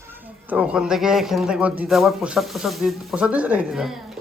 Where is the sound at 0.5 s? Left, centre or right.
Centre.